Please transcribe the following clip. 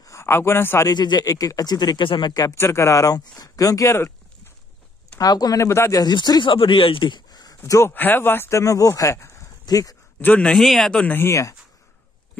आपको ना सारी चीजें एक एक अच्छी तरीके से मैं कैप्चर करा रहा हूँ, क्योंकि यार आपको मैंने बता दिया सिर्फ अब रियलिटी जो है वास्तव में वो है, ठीक, जो नहीं है तो नहीं है।